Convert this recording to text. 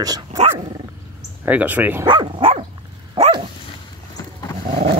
There you go, sweetie.